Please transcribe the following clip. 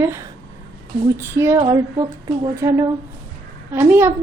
গুছিয়ে অল্প একটু গোছানো। আমি।